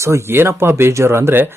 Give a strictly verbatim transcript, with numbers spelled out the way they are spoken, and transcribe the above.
So ಏನಪ್ಪಾ ಬೇಜಾರು ಅಂದ್ರೆ.